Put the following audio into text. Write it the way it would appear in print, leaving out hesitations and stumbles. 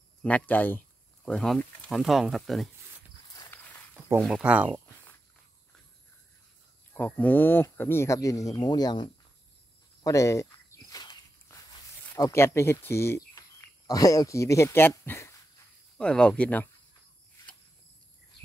หนักใจ กล้วยหอม หอมทองครับตัวนี้ โป่งบักพร้าว คอกหมูก็มีครับอยู่นี่ หมูเลี้ยง พอได้เอาแก๊สไปเฮ็ดขี้ เอาขี้ไปเฮ็ดแก๊ส โอ้ย เว้าผิดเนาะ